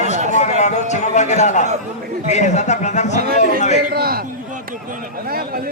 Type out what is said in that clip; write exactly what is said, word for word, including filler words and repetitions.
కుమార్ గారు, చిన్నబగిరాల, వీరి జత ప్రదర్శనలో ఉన్నవి.